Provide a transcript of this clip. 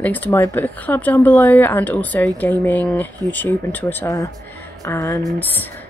Links to my book club down below, and also gaming, YouTube and Twitter, and